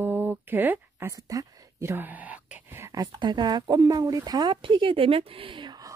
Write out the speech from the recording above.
이렇게 아스타, 이렇게 아스타가 꽃망울이 다 피게 되면.